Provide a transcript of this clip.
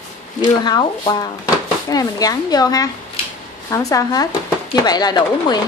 Dưa hấu, wow. Cái này mình gắn vô ha. Không sao hết. Như vậy là đủ 12.